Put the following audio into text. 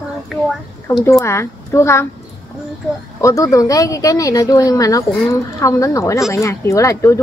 Không chua. Không chua hả? Chua không? Không chua. Ủa tôi tưởng cái này nó chua nhưng mà nó cũng không đến nỗi đâu cả nhà, kiểu là chua.